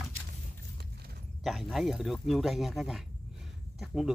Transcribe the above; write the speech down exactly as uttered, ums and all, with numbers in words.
Chài nãy giờ được nhiêu đây nha cả nhà, chắc cũng được.